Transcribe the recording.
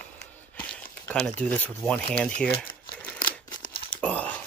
Kind of do this with one hand here. Oh.